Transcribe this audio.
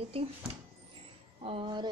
لیتی ہوں۔ اور۔